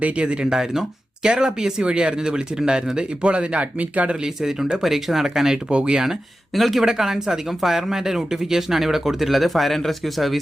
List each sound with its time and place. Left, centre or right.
0.0 s speech: right
0.5 s speech: centre
3.6 s speech: right
4.4 s speech: centre
5.7 s speech: right
6.6 s speech: centre